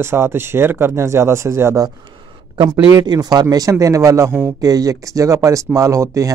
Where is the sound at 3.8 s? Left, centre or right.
Right.